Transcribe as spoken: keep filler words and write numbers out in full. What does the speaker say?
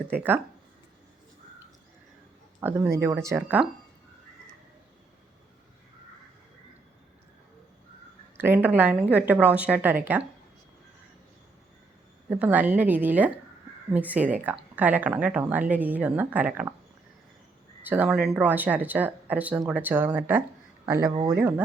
എടുത്തേക്കാം. അതും ഇതിന്റെ കൂടെ ചേർക്കാം. ഗ്രൈൻഡറിലാണെങ്കിൽ ഒറ്റ പ്രാവശ്യമായിട്ട് അരയ്ക്കാം. ഇതിപ്പോൾ നല്ല രീതിയിൽ മിക്സ് ചെയ്തേക്കാം. കലക്കണം കേട്ടോ, നല്ല രീതിയിലൊന്ന് കലക്കണം. പക്ഷേ നമ്മൾ രണ്ട് പ്രാവശ്യം അരച്ച അരച്ചതും കൂടെ ചേർന്നിട്ട് നല്ലപോലെ ഒന്ന്.